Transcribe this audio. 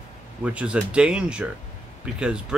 Which is a danger because